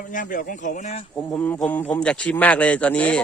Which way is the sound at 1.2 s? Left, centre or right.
Centre.